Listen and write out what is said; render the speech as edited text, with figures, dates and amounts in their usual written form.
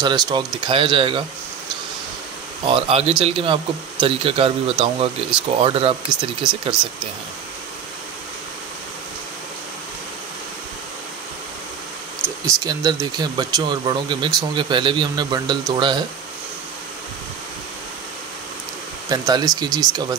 सारा स्टॉक दिखाया जाएगा और आगे चल के मैं आपको तरीक़ाकार भी बताऊंगा कि इसको ऑर्डर आप किस तरीके से कर सकते हैं। तो इसके अंदर देखें बच्चों और बड़ों के मिक्स होंगे। पहले भी हमने बंडल तोड़ा है। 45 kg इसका वज़न।